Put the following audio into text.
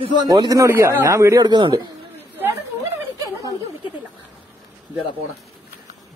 പോലീസിനെ വിളിക്കുക, ഞാൻ വീഡിയോ എടുക്കുന്നുണ്ട്. ചേട്ടാ, നിങ്ങൾ വിളിക്കുക, എനിക്ക് വിളിക്കത്തില്ല. പോടാ.